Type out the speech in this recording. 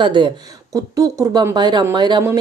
Куттуу Курбан байрам майрамы.